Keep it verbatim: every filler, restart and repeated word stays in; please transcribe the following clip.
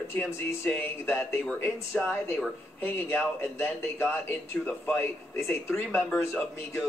T M Z saying that they were inside, they were hanging out, and then they got into the fight. They say three members of Migos.